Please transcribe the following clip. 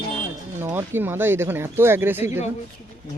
নর কি মাদা, এই দেখুন এত অ্যাগ্রেসিভ দেখুন।